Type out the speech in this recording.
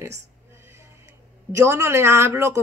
Yo no le hablo con